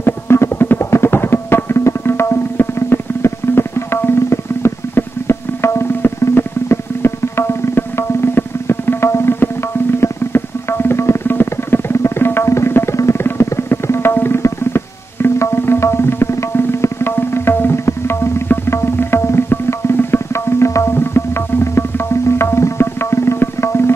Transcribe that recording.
(no speech)